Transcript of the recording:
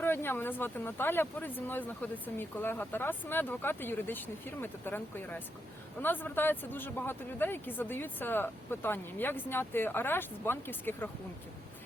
Доброго дня, мене звати Наталя. Поруч зі мною знаходиться мій колега Тарас. Ми адвокати юридичної фірми Титаренко і Ресько. До нас звертається дуже багато людей, які задаються питанням, як зняти арешт з банківських рахунків.